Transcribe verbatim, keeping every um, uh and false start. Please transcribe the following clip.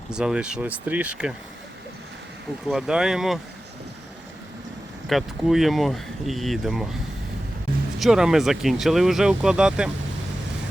Залишилось трішки. Укладаємо, каткуємо і їдемо. Вчора ми закінчили вже укладати.